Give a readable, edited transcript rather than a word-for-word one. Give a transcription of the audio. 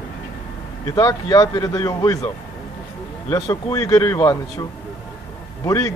Итак, я передаю вызов Ляшуку Игорю Ивановичу, Бури.